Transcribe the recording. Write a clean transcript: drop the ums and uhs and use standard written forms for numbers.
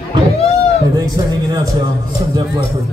Hey, thanks for hanging out, y'all. Some Def Leppard.